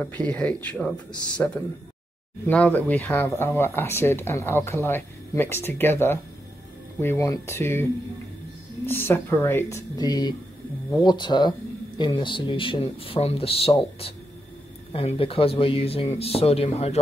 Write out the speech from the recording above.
A pH of 7. Now that we have our acid and alkali mixed together, we want to separate the water in the solution from the salt. And because we're using sodium